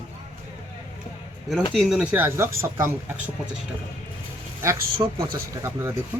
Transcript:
এগুলো হচ্ছে ইন্দোনেশিয়ার আজরক, সব দাম 185 টাকা, 185 টাকা। আপনারা দেখুন।